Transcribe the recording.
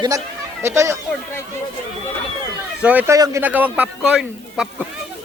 Ito yung So ito yung ginagawang popcorn. Popcorn.